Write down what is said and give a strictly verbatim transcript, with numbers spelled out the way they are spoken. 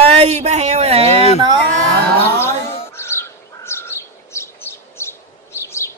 Ê, bé heo này nè, đó.